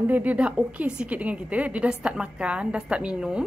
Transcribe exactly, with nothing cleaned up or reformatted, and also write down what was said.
Dia, dia dah okey sikit dengan kita, dia dah start makan, dah start minum.